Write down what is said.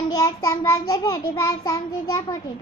28, 7 5 are 35, 7 6 are 42.